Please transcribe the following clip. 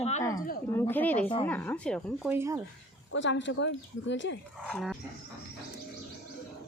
মুখে দিয়ে দিয়েছে না, সেরকম কই ঝাল। কই চামচটা কই ঢুকে গেছে? না।